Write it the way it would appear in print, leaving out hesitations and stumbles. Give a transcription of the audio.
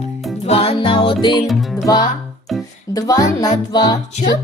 2 на 1 – 2, 2 на 2 – 4.